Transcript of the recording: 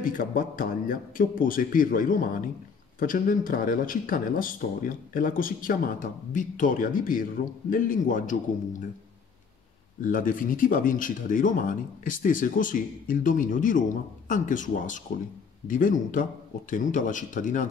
Epica battaglia che oppose Pirro ai Romani, facendo entrare la città nella storia e la così chiamata Vittoria di Pirro nel linguaggio comune. La definitiva vincita dei Romani estese così il dominio di Roma anche su Ascoli, divenuta, ottenuta la cittadinanza